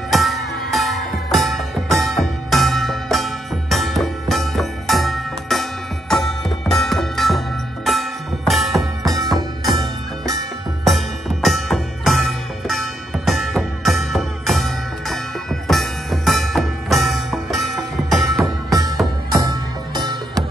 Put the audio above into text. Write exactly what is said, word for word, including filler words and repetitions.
(no speech)